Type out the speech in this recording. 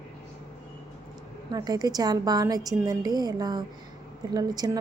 నాకైతే చాలా బాగా నచ్చిందండి. ఇలా పిల్లలు చిన్న.